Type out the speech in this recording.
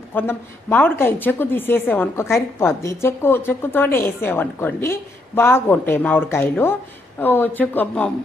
కొంత మామిడికాయ చెక్కు తీసేసామనుకో కరిగిపోద్ది. చెక్కుతోనే వేసామనుకోండి బాగుంటాయి మామిడికాయలు. చెక్కు.